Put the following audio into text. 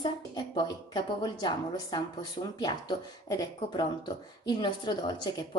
E poi capovolgiamo lo stampo su un piatto ed ecco pronto il nostro dolce che può